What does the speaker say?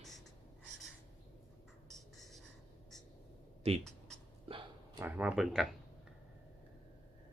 ติด มาเบิ่งกัน